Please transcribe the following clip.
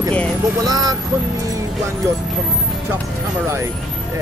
Yes. บอกเวลาคุณมีวันหยุดคุณชอบทำอะไร